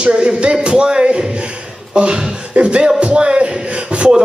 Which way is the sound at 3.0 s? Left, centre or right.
Right.